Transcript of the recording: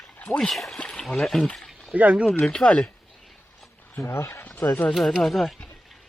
Ui, ole. Ka ngu le khwa le. Sai, sai, sai, sai, sai.